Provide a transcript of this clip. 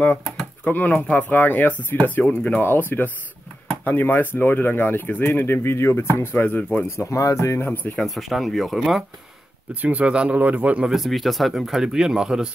Es kommen immer noch ein paar Fragen. Erstens, wie das hier unten genau aussieht. Das haben die meisten Leute dann gar nicht gesehen in dem Video, beziehungsweise wollten es nochmal sehen, haben es nicht ganz verstanden, wie auch immer. Beziehungsweise andere Leute wollten mal wissen, wie ich das halt mit dem Kalibrieren mache. Das